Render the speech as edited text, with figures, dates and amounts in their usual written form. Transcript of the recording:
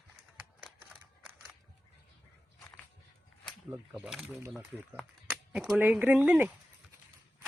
Bulag ka ba? Hindi mo ba nakita? Ay, kulay green din eh.